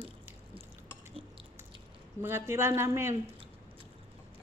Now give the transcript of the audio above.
Mga tira namin.